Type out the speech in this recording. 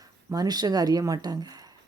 மனுஷங்க அறிய மாட்டாங்க.